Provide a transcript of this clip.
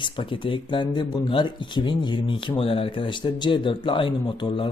Paketi eklendi. Bunlar 2022 model arkadaşlar. C4 ile aynı motorlar.